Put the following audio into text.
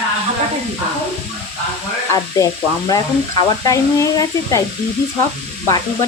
থাকাটা কি? আর দেখো, আমরা এখন খাবার টাইম হয়ে গেছে, তাই দিদি সব বাটি বাটি।